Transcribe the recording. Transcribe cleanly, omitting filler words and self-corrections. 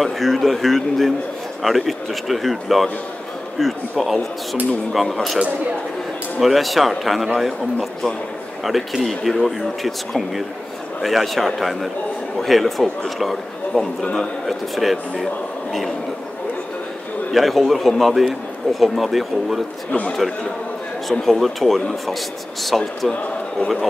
Huden din er det ytterste hudlaget, utenpå alt som noen gang har skjedd. Når jeg kjærtegner deg om natta, er det kriger og urtids konger jeg kjærtegner, og hele folkeslag vandrende etter fredelig hvilende. Jeg holder hånda di, og hånda di holder et lommetørkle, som holder tårene fast, saltet over.